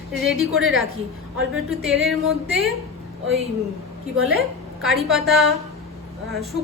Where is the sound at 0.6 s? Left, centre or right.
Right.